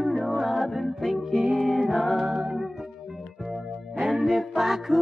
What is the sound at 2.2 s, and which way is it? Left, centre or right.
Music, centre.